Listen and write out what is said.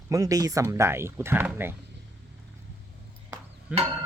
มึงดีส่ำใด กูถามแหน่ หึ